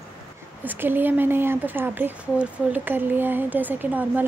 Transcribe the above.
उसके लिए मैंने यहाँ पे फैब्रिक 4 फोल्ड कर लिया है, जैसे कि नॉर्मल।